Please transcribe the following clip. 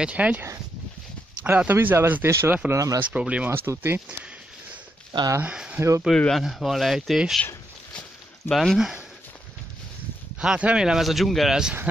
Egy hegy. Hát a vízelvezetésre lefele nem lesz probléma, azt tuti. Jó, bőven van lejtés benn. Hát remélem, ez a dzsungel ez.